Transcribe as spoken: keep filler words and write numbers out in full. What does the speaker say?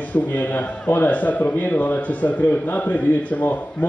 Mijenja. Ona je sad promijenila, ona će sad krenuti naprijed, vidjet ćemo.